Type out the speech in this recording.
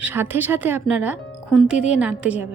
সাথে সাথে আপনারা খুন্তি দিয়ে নাড়তে যাবেন।